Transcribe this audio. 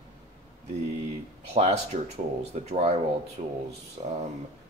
The plaster tools, the drywall tools,